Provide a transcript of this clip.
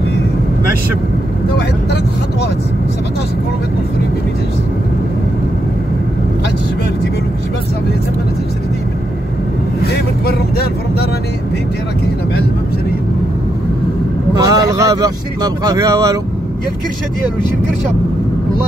مع الشب. واحد ثلاث خطوات 17 كيلومتر من خريبكة ملي تنجري. بحال الجبال تيبانوا الجبال صافي تما أنا تنجري ديما ديما قبل رمضان، في رمضان راني فهمتي راه كاينه معلمه مجريه. الغابة ما بقى فيها والو. يا الكرشه ديالو شي الكرشه.